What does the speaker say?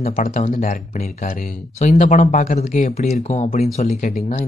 இந்த படத்தை வந்து டைரக்ட் பண்ணியிருக்காரு. ஸோ இந்த படம் பார்க்கறதுக்கு எப்படி இருக்கும் அப்படின்னு சொல்லி கேட்டிங்கன்னா,